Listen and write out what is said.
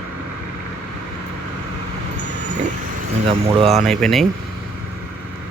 ఇంకా 3 ఆన్ అయిపోయినాయి.